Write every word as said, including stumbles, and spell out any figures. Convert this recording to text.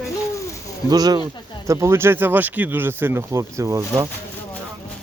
Дуже, це виходить, важкі дуже сильно хлопці у вас, да?